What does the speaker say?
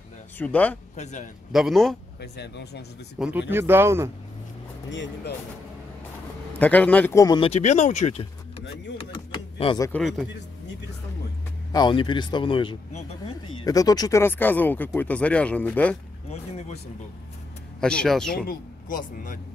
Да. Сюда? Хозяин. Давно? Хозяин, потому что он же до сих пор Он тут недавно. Не, недавно. Так а на ком он? На тебе на учете? На нем, А, закрытый. Он не переставной. А, он не переставной же. Ну, документы есть. Это тот, что ты рассказывал, какой-то заряженный, да? Ну, 1.8 был. А сейчас что? Он был классный, на